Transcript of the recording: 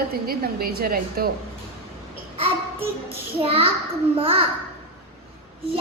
ತಿಂದಿದ್ದು ನಂಗೆ ಬೇಜಾರಾಯಿತು. ಅದಕ್ಕೆ ಯಾಕಮ್ಮ?